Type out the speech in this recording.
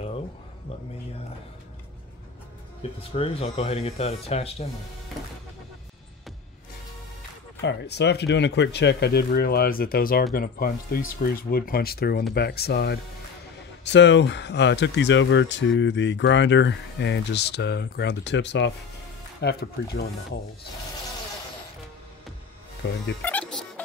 So let me get the screws. I'll go ahead and get that attached in there. All right, so after doing a quick check, I did realize that those are going to punch, these screws would punch through on the back side. So I took these over to the grinder and just ground the tips off after pre-drilling the holes. Go ahead and get.